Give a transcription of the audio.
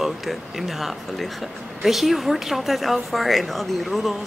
Boten in de haven liggen. Weet je, je hoort er altijd over en al die roddels.